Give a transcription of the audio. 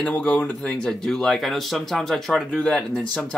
And then we'll go into the things I do like. I know sometimes I try to do that, and then sometimes